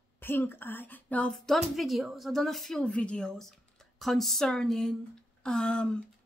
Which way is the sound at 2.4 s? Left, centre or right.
Centre.